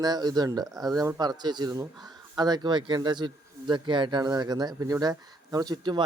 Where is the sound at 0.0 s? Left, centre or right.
Centre.